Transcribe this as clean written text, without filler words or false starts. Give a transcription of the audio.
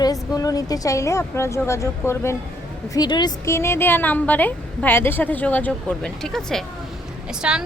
ড্রেসগুলো নিতে চাইলে আপনারা যোগাযোগ করবেন ভিডিওর স্ক্রিনে দেওয়া নাম্বারে, ভাইয়াদের সাথে যোগাযোগ করবেন, ঠিক আছে? স্টান।